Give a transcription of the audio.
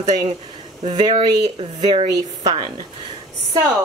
Something very, very fun. So